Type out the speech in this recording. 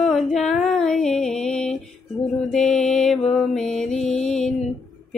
जाए, गुरुदेव मेरी।